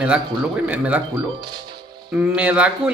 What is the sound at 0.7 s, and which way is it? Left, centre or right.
Speech, centre.